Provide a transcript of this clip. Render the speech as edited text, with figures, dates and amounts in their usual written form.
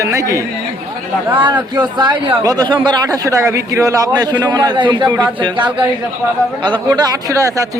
নাকি? না, কেউ চাইনি। গত সোমবার 2800 টাকা বিক্রি হলো, আপনি শুনে মনে হয় চমকে উঠছেন। আচ্ছা, কোটা 800 টাকা চাচ্ছে।